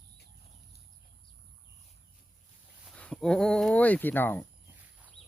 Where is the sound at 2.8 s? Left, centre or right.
Centre.